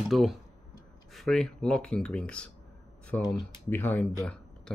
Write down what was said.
Do three locking rings from behind the